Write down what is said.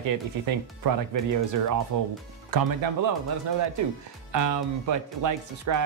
It. If you think product videos are awful, comment down below and let us know that too. But like, subscribe.